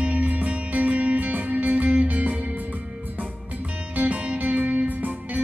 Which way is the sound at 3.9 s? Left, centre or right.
Right.